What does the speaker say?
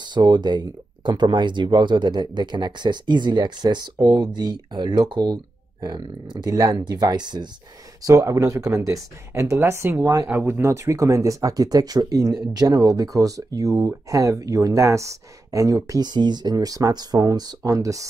So they compromise the router that they can easily access all the local the LAN devices. So I would not recommend this. And the last thing why I would not recommend this architecture in general, because you have your NAS and your PCs and your smartphones on the